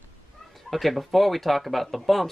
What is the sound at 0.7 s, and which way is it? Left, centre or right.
Speech, centre.